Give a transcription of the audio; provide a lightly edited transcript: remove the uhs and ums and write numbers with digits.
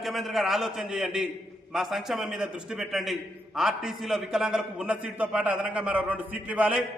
ముఖ్యమంత్రి గారు ఆలోచన చేయండి, మా సంక్షేమం మీద దృష్టి పెట్టండి. ఆర్టీసీలో వికలాంగులకు ఉన్న సీటుతో పాటు అదనంగా మరో 2 సీట్లు ఇవ్వాలి.